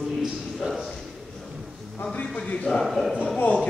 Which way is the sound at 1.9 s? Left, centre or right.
Left.